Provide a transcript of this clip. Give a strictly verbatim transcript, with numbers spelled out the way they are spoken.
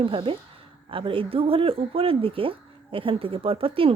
ভাবে আবার এই দু ঘরের উপরের দিকে এখান থেকে পরপর তিন।